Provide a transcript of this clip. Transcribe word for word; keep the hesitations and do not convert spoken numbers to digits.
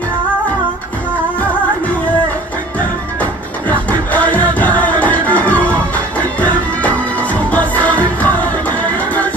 رح تبقى يا غالي بالروح بالدم، شو ما صار.